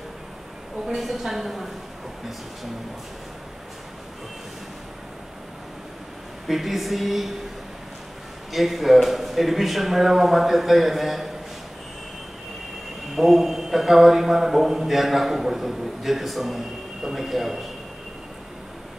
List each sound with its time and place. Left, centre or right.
0.8 s a man's voice: centre
6.4 s a man's voice: centre
8.5 s a man's voice: centre
13.1 s a man's voice: centre